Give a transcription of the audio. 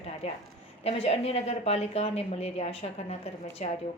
કટારિયા તેમજ અન્ય નગરપાલિકા અને મલેરિયા શાખાના કર્મચારીઓ.